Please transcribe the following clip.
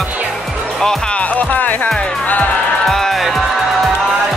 Oh, hi. Oh, hi, hi. Hi.